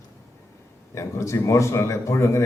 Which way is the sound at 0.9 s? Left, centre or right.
Left.